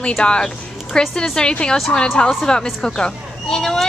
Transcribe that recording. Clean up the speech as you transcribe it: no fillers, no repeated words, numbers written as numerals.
Dog. Kristen, is there anything else you want to tell us about Miss Coco? You know what?